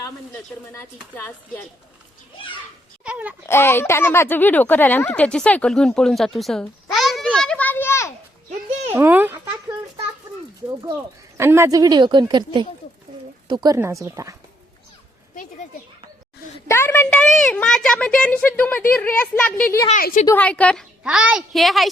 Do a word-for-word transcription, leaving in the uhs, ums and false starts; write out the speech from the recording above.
म्हणलं तर म्हणा ती चास द्याल. ए, त्यानं माझा व्हिडिओ करायला आणि तू त्याची सायकल घेऊन पळून जातो सर. हं? आता खेळतो आपण दोघं. आणि माझं व्हिडिओ कोण करते? तू कर ना बेटा. तर मंडळी, माझ्यामध्ये आणि सिद्धू मध्ये रेस लागलेली आहे. सिद्धू, हाय कर. हाय. हे हाय.